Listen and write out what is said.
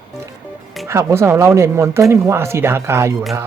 หากบนสนามเราเนี่ยมี monster ที่มีคำว่าอาซีดากาอยู่นะ